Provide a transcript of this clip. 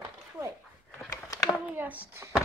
Wait, let me just.